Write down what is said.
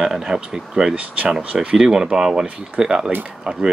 And helps me grow this channel. So if you do want to buy one, if you click that link, I'd really